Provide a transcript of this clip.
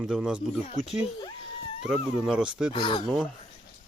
Де у нас буде в куті, треба буде наростити на дно.